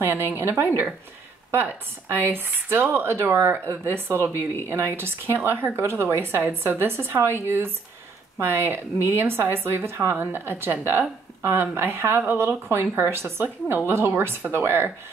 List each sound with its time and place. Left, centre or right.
0.0 s speech: right